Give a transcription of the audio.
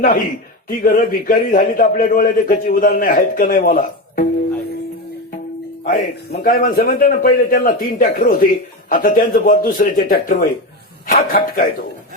नाही. ती घरं भिकारी झाली तर आपल्या डोळ्या देखची उदाहरणे आहेत का नाही मला? आहेत. मग काय माणसं म्हणते ना, पहिले त्यांना 3 ट्रॅक्टर होते, आता त्यांचं बुवा दुसऱ्याचे ट्रॅक्टर होय. हा खटका आहे तो.